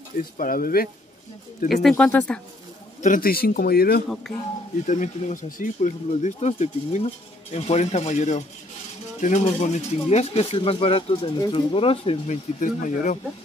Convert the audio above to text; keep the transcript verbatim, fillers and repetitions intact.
Es para bebé. ¿Este en cuánto está? treinta y cinco mayoreo. Ok. Y también tenemos así, por ejemplo, de estos, de pingüinos, en cuarenta mayoreo. Tenemos bonete inglés, que es el más barato de nuestros gorros, en veintitrés mayoreo.